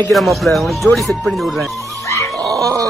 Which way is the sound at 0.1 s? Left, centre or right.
Centre.